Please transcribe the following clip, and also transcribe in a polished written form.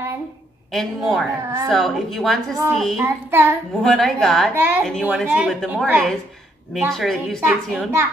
And more. So if you want to see what I got and you want to see what the more is, make sure that you stay tuned.